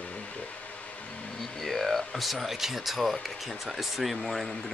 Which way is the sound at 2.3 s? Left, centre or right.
Centre.